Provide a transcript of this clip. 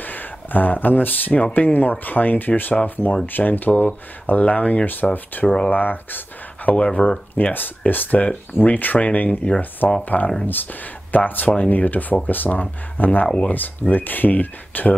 And this, you know, being more kind to yourself, more gentle, allowing yourself to relax. However, yes, it's the retraining your thought patterns. That's what I needed to focus on, and that was the key to